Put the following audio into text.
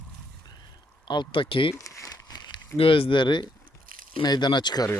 Alttaki gözleri meydana çıkarıyor.